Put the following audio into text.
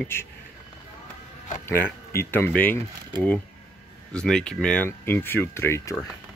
Né? E também o Snake Man Infiltrator.